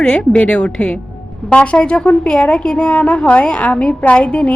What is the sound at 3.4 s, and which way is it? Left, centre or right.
A woman's voice, left.